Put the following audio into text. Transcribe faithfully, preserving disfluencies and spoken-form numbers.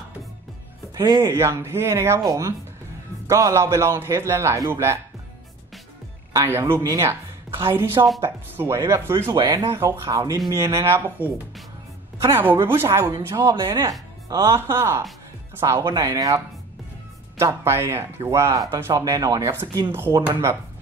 เท่อย่างเท่นะครับผม ก็เราไปลอง test หลายๆรูปแล้ว อ่ะอย่างรูปนี้เนี่ย ใครที่ชอบแบบสวยแบบสวยๆหน้าขาวๆเนียนๆนะครับโอ้โหขนาดผมเป็นผู้ชายผมยังชอบเลยนะเนี่ยอ๋อสาวคนไหนนะครับ จัดไปเนี่ย ถือว่าต้องชอบแน่นอนนะครับ skin tone มันแบบ